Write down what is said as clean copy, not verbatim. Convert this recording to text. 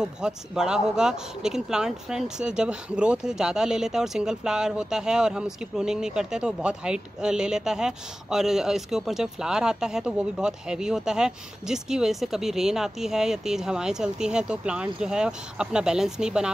बहुत बड़ा होगा। लेकिन प्लांट फ्रेंड्स जब ग्रोथ ज़्यादा ले लेता है और सिंगल फ्लावर होता है और हम उसकी प्रूनिंग नहीं करते तो बहुत हाइट ले लेता है और इसके ऊपर जब फ्लावर आता है तो वो भी बहुत हैवी होता है, जिसकी वजह से कभी रेन आती है या तेज़ हवाएं चलती हैं तो प्लांट जो है अपना बैलेंस नहीं बना।